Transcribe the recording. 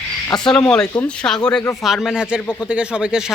আসসালামু আলাইকুম, সাগর agro farm and হ্যাচের পক্ষ থেকে সবাইকে।